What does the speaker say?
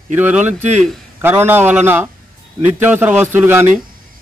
20 రోజుల నుంచి కరోనా వలన నిత్యావసర వస్తువులు కానీ,